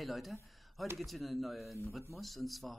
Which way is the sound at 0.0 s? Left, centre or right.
Centre.